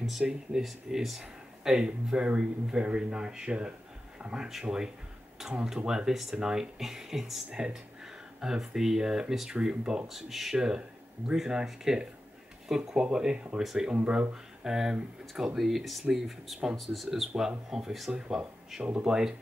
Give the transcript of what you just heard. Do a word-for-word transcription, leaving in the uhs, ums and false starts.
Can see this is a very, very nice shirt. I'm actually torn to wear this tonight instead of the uh, mystery box shirt. Really nice kit, good quality, obviously Umbro. Um, it's got the sleeve sponsors as well, obviously, well, shoulder blade.